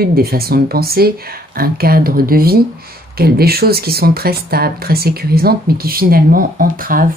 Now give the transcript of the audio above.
Des façons de penser, un cadre de vie, des choses qui sont très stables, très sécurisantes, mais qui finalement entravent.